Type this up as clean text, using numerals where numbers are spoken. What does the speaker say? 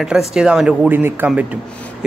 Trust ചെയ്ത് അവന്റെ കൂടി നിൽക്കാൻ പറ്റും.